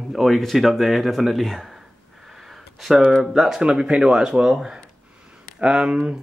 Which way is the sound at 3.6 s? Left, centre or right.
Centre.